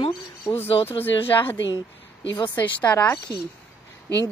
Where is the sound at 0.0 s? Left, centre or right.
Left.